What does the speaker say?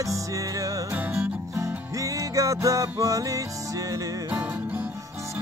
Сели, и года полетели.